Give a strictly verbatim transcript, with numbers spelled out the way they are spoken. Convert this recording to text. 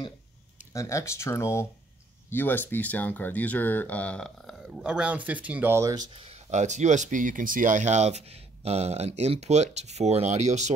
An external U S B sound card. These are uh, around fifteen dollars. Uh, it's U S B. You can see I have uh, an input for an audio source.